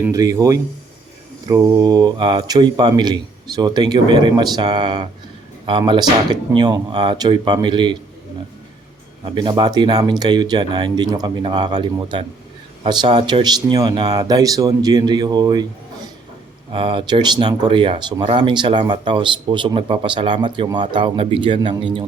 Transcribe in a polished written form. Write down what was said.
Rihoy through Choi family. So thank you very much sa malasakit nyo, Choi family. Binabati namin kayo dyan, hindi nyo kami nakakalimutan. At sa church nyo na Dyson Jean Rihoy Church ng Korea. So maraming salamat. Taos pusong nagpapasalamat yung mga taong nabigyan ng inyong